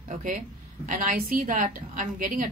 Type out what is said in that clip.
Okay, and I see that I'm getting a